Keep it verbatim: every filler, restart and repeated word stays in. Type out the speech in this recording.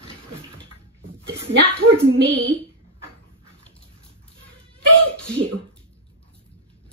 It's not towards me. Thank you.